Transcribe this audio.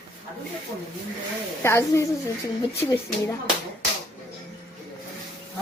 자, 안승 선수 지금 묻히고 있습니다.